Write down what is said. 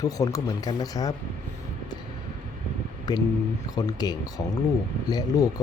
ทุกคนก็เหมือนกันนะครับ เป็นคนเก่งของลูกและลูกก็